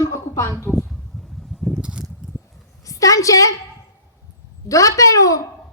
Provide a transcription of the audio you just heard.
Okupantów. Wstańcie! Do apelu!